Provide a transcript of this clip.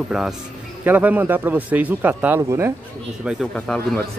Brás, que ela vai mandar para vocês o catálogo, né? Você vai ter o catálogo no WhatsApp.